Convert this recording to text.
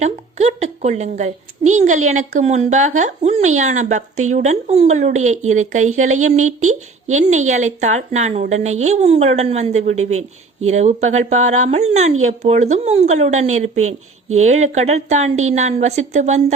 கேட்டுக்கொள்ளுங்கள். நீங்கள் எனக்கு முன்பாக உண்மையான பக்தியுடன் உங்களுடைய இரு கைகளையும் நீட்டி என்னை அழைத்தால் நான் உடனேயே உங்களுடன் வந்து விடுவேன். இரவு பகல் பாராமல் நான் எப்பொழுதும் உங்களுடன் இருப்பேன். 7 கடல் தாண்டி நான் வசித்து வந்த.